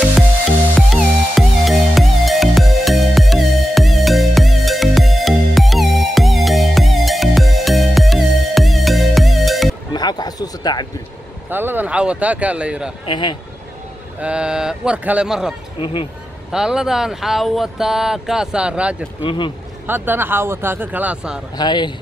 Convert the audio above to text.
Maxaa ku xasuusataa, Cabdul? Taalladan Xaawataakaa la yidhaah. War kale ma rabto. Taalladan Xaawataakaa saaraa jirta, haddana Xaawataaka kalaa saara.